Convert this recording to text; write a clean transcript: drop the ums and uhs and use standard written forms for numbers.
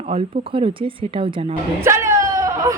অল্প খরচে সেটাও জানাবো। চলো।